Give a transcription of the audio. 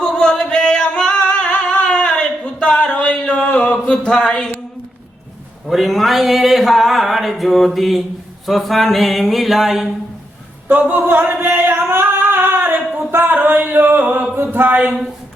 বলবে আমার পুতা রইল কোথায়? ওরে মায়ের হাড় যদি শ্মশানে মিলাই, তবু বলবে আমার পুতা রইল কোথায়?